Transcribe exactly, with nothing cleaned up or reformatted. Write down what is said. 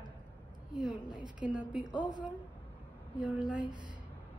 Your life cannot be over. Your life.